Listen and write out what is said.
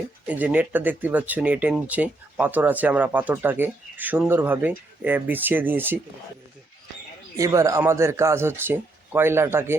এই যে নেটটা দেখতে পাচ্ছ, নেটের নিচে পাথর আছে, আমরা পাথরটাকে সুন্দরভাবে বিছিয়ে দিয়েছি। এবার আমাদের কাজ হচ্ছে কয়লাটাকে।